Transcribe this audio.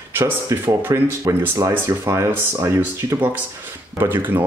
Just before print, when you slice your files, I use Chitubox, but you can